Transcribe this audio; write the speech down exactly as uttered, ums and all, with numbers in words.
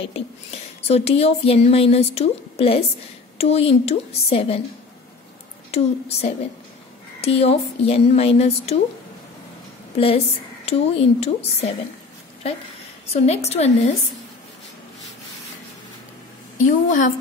Writing. So t of n minus two plus two into seven, two seven, t of n minus two plus two into seven, right? So next one is you have